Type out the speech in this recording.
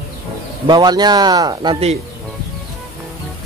Bawalnya nanti.